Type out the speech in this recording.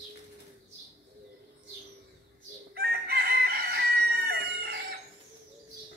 (no speech)